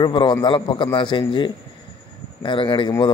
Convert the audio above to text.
விழுப்புரம் வந்தாலும் பக்கம்தான் செஞ்சு நேரம் கிடைக்கும் போது.